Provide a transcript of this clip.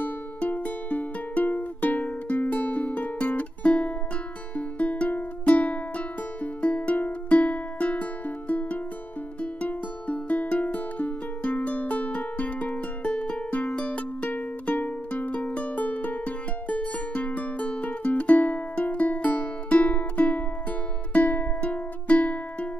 (no speech)